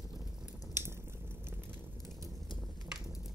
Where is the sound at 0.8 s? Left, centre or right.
Right.